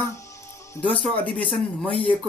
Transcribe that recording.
दोस्रो अधिवेशन मही 1 को।